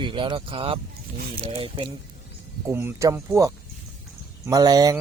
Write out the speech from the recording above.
อีกแล้วนะครับ นี่เลยเป็น กลุ่มจำพวก แมลง